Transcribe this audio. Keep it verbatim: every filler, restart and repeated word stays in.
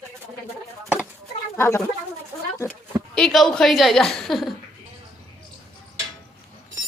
એ કહું ખાઈ જાય જા.